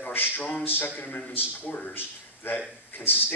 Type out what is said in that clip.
Are strong Second Amendment supporters that can stand.